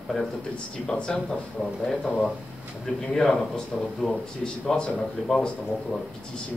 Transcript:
Порядка 30%. До этого, для примера, она просто вот до всей ситуации она колебалась там около 5-7.